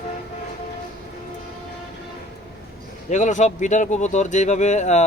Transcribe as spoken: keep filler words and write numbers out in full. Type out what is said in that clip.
এগুলো সব বিডার কবুতর, যেইভাবে।